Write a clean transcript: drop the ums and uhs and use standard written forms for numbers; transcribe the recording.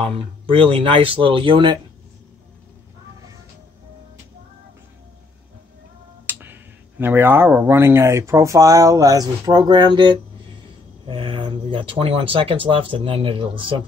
Really nice little unit. And there we are. We're running a profile as we programmed it. And we got 21 seconds left, and then it'll simply